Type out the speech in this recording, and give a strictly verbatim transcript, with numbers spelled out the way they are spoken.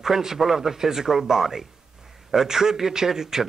Principle of the physical body, attributed to